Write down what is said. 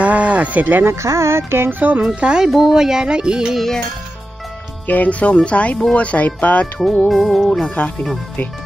เสร็จแล้วนะคะ แกงส้มสายบัวยายละเอียด แกงส้มสายบัวใส่ปลาทูนะคะ พี่น้อง